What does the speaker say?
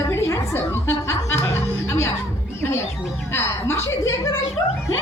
Very handsome. আমি আসবো, আমি আসবো। মাসে দু একবার আসবো। হ্যাঁ।